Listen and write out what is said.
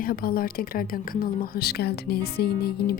Merhabalar, tekrardan kanalıma hoş geldiniz. Yine yeni